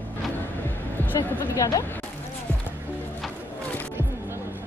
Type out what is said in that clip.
Sjekke på together.